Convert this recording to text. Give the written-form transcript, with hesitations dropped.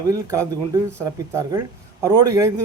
கலந்து கொண்டு சிறப்பித்தார்கள். அவரோடு இணைந்து.